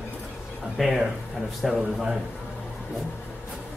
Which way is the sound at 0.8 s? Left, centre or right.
Centre.